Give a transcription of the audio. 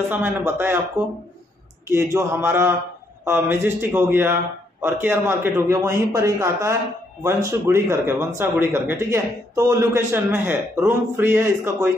जैसा मैंने बताया आपको कि जो हमारा मेजेस्टिक हो गया और केयर मार्केट हो गया, वहीं पर एक आता है वंशगुड़ी करके, वंशागुड़ी करके, ठीक है। तो वो लोकेशन में है, रूम फ्री है, इसका कोई।